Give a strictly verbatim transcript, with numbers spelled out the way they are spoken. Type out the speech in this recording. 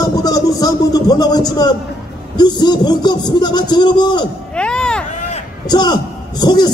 보다가 뉴스 한번 좀 보려고 했지만 뉴스에 볼 게 없습니다. 맞죠, 여러분? 예. 자, 소개.